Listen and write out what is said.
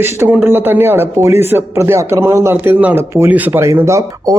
ഉദ്ദേശിച്ചുകൊണ്ടുള്ള തന്നെയാണ് പോലീസ് പ്രതി ആക്രമണം നടത്തിയതെന്നാണ് പോലീസ് പറയുന്നത്.